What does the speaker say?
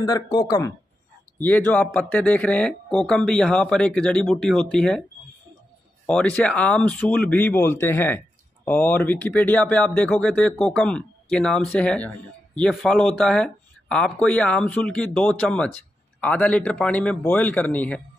अंदर कोकम, ये जो आप पत्ते देख रहे हैं, कोकम भी यहाँ पर एक जड़ी बूटी होती है और इसे आमसूल भी बोलते हैं। और विकिपीडिया पे आप देखोगे तो ये कोकम के नाम से है। ये फल होता है। आपको ये आमसूल की 2 चम्मच आधा लीटर पानी में बॉयल करनी है।